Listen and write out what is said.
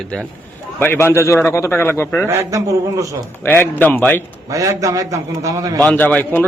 দেন ভাই, এই বাঞ্জা জোড়াটা কত টাকা লাগবে আপনার? একদম পুরো 1500। একদম ভাই। ভাই একদম একদম, কোনো দামাদামি। বাঞ্জা ভাই।